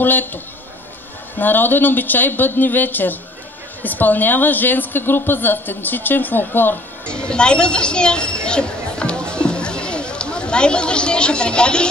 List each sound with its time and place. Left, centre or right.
0.0 s a woman's voice: left
1.4 s a woman's voice: left
7.1 s a sound: centre